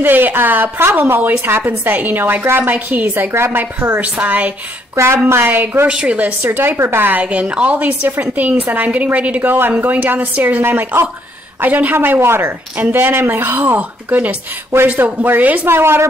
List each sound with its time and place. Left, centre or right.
0.0 s speech: right
3.3 s a woman's voice: right
4.0 s a woman's voice: right
4.9 s a woman's voice: right
5.4 s speech: right
5.9 s a woman's voice: centre
6.8 s a woman's voice: right
7.1 s a woman's voice: right
13.7 s a woman's voice: right
15.6 s a woman's voice: right